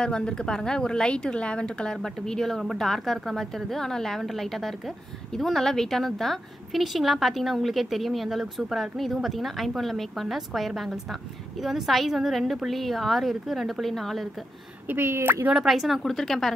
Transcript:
வந்திருக்கு பாருங்கள். ஒரு light lavender colour, but வீடியோவில் ரொம்ப டார்க்காக இருக்கிற மாதிரி தெரியுது. ஆனால் லாவெண்டர் லைட்டாக தான் இருக்குது. இதுவும் நல்லா வெயிட்டானது தான். ஃபினிஷிங்லாம் பார்த்தீங்கன்னா உங்களுக்கே தெரியும் எந்த அளவுக்கு சூப்பராக இருக்குன்னு. இதுவும் பார்த்தீங்கன்னா ஐம்பொனில் மேக் பண்ண ஸ்கொயர் பேங்கிள்ஸ் தான். இது வந்து சைஸ் வந்து 2.6 இருக்குது, 2.4 இருக்குது. இப்போ இதோட ப்ரைஸை நான் கொடுத்துருக்கேன் பாருங்கள்.